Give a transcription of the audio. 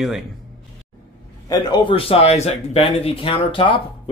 An oversized vanity countertop.